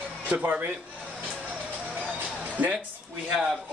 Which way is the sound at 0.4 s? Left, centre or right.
Right.